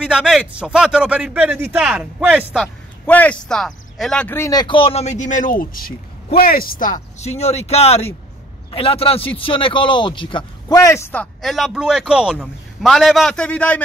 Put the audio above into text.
Da mezzo, fatelo per il bene di Taranto. Questa è la green economy di Melucci. Questa, signori cari, è la transizione ecologica. Questa è la blue economy. Ma levatevi dai